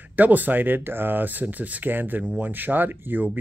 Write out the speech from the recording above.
Double-sided, since it scans in one shot, you'll be